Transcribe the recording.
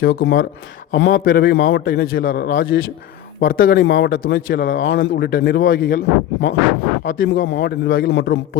சிவகுமார், அம்மா பேரவை மாவட்ட இணைச் செயலாளர் ராஜேஷ், வர்த்தகணி மாவட்ட துணைச் செயலாளர் ஆனந்த் உள்ளிட்ட நிர்வாகிகள், அதிமுக மாவட்ட நிர்வாகிகள் மற்றும்.